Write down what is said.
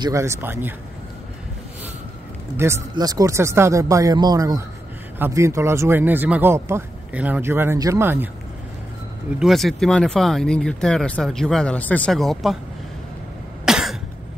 Giocata in Spagna. La scorsa estate il Bayern Monaco ha vinto la sua ennesima coppa e l'hanno giocata in Germania. 2 settimane fa in Inghilterra è stata giocata la stessa coppa.